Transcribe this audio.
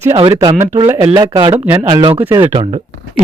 അവർ തന്നിട്ടുള്ള എല്ലാ കാർഡും ഞാൻ അൺലോക്ക് ചെയ്തിട്ടുണ്ട്.